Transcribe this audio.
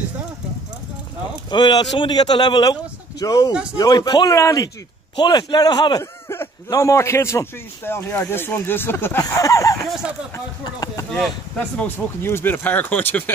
No. Oh, yeah, somebody get the level out. Joe, Right, pull it, Andy. Pull it, let him have it. No more kids from. Trees down here, this one, this one. Yeah, that's the most fucking used bit of paracord you've.